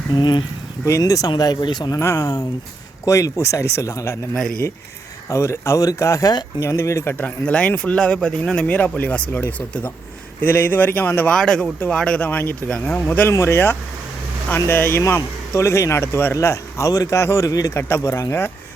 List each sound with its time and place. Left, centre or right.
0.1 s speech: left
0.9 s speech: left
1.4 s speech: left
2.0 s speech: left
5.3 s speech: left
11.3 s speech: centre
12.2 s speech: left
13.3 s speech: left
16.9 s speech: left
17.2 s speech: left
17.7 s speech: left